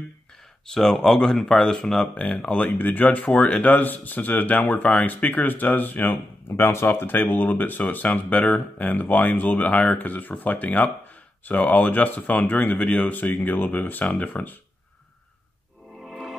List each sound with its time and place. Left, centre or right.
0.7 s speech: centre
2.1 s speech: left
6.5 s speech: left
16.0 s music: centre